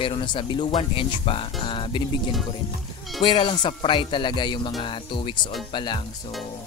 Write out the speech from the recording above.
Pero nasa below 1 inch pa, binibigyan ko rin. Pwera lang sa fry talaga yung mga 2 weeks old pa lang. So,